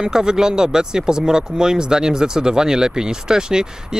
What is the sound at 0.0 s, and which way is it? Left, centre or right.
Speech, centre.